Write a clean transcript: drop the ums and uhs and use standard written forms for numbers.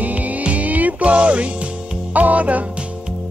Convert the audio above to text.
Glory, honor.